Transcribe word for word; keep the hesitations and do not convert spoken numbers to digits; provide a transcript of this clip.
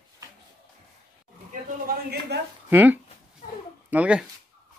হুম, নালাগে।